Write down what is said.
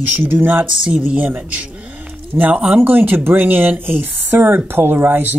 You do not see the image. Now I'm going to bring in a third polarizing